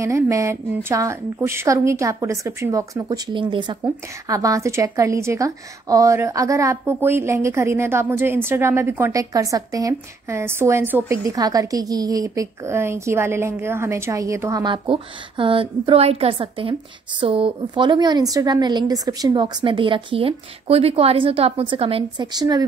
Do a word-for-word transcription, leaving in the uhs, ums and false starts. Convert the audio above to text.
है। मैं चाह कोशिश करूँगी कि आपको डिस्क्रिप्शन बॉक्स में कुछ लिंक दे सकूँ, आप वहाँ से चेक कर लीजिएगा। और अगर आपको कोई लहंगे खरीदने हैं तो आप मुझे इंस्टाग्राम में भी कांटेक्ट कर सकते हैं, so and so pick दिखा करके कि ये पिक ये वाले लहंगे हमें चाहिए तो हम आपको प्रोवाइड कर सकते हैं। So follow me on Instagram, मैंने link description box में दे रखी है। कोई भी क्वारीज हो तो आप मुझसे कमेंट सेक्शन में भी।